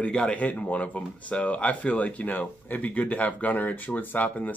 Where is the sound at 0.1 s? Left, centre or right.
Left.